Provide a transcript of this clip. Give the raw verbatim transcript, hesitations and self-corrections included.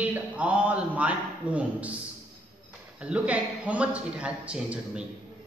All my wounds. Look at how much it has changed me.